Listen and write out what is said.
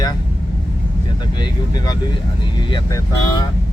ते आता गाई घेऊन निघालोय आणि येता येता.